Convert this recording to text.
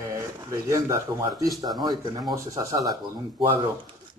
Leyendas como artista, ¿no? Y tenemos esa sala con un cuadro.